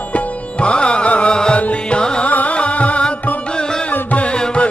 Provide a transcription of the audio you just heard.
بھالیاں، تدھ جے۔